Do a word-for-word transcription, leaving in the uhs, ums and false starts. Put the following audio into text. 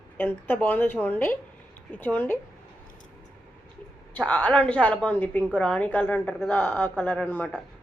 ఎంత బాగుందో చూడండి. ఇది చూడండి, చాలా అంటే చాలా బాగుంది. పింక్ రాణి కలర్ అంటారు కదా, ఆ కలర్ అనమాట.